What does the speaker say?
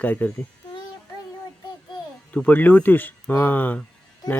काय करते? तू पडली होतीस? हां. नाही.